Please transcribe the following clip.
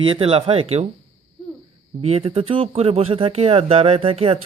বিয়েতে লাফায় কেউ? বিয়েতে তো চুপ করে বসে থাকে আর দাঁড়ায় থাকে আর।